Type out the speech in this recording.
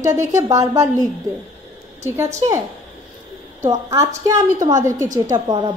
এটা দেখে বারবার লিখবে, ঠিক আছে? তো আজকে আমি তোমাদেরকে যেটা পড়াবো।